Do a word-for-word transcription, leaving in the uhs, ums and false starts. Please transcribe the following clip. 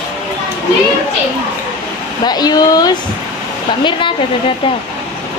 Cincin. Mbak Yus, Mbak Mirna, dadah dadah.